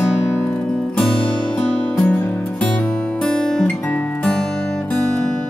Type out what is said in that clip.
(no speech)